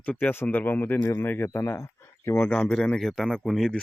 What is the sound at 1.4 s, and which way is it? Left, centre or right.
Speech, left.